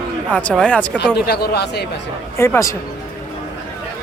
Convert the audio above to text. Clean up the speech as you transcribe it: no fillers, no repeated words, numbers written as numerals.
আচ্ছা ভাই, আজকে তো দুটা গরু আছে এই পাশে। এই পাশে।